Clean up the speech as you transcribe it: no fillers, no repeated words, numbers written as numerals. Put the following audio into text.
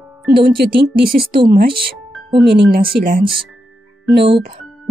Don't you think this is too much? Umiling lang si Lance. Nope.